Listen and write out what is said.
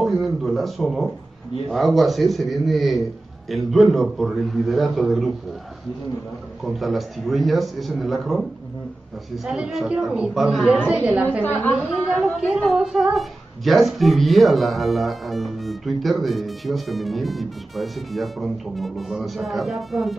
Viene el duelazo, ¿no? Aguas, se viene el duelo por el liderato del grupo. Contra las Tigrillas, es en el Akron. Así es que pues, yo quiero mi jersey de la femenil, ya lo quiero, o sea. Ya escribí al Twitter de Chivas Femenil y pues parece que ya pronto nos los van a sacar. Ya pronto.